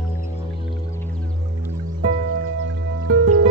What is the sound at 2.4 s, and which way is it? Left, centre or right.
Music, right.